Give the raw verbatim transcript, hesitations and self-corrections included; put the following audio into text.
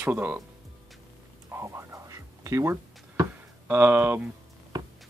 For the, oh my gosh, keyword. Um,